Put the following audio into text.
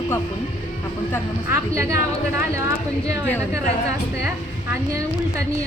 आपण आपण चांगलं मस्त आपल्या गावाकडे आल्यावर आपण जेवायला करायचं असतंय आणि हे उलटा नियम.